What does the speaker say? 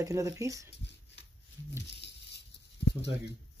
Like another piece? No, thank you.